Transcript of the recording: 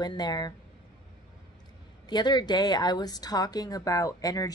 In there. The other day I was talking about energy.